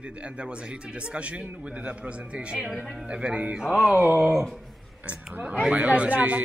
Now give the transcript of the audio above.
And there was a heated discussion. We did a presentation, a very Oh! Biology.